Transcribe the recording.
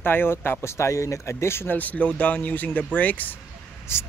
Tayo, tapos tayo ay nag-additional slow down using the brakes.